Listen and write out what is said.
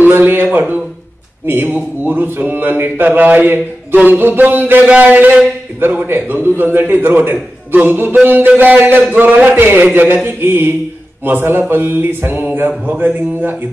లేవడు నీవు కూరుసున్న నిట్టరాయే దొందు దొందెగాళ్లే. ఇద్దరు ఒకటే, దొందు దొందంటే ఇద్దరు ఒకటే. దొందు దొందెగాళ్లే దొరలటే జగతికి మొసలపల్లి సంగ భోగలింగ.